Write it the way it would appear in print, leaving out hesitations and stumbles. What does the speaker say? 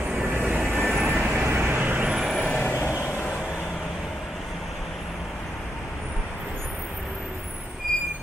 (no speech)